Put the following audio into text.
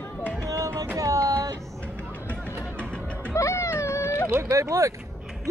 Oh my gosh. Look, babe, look.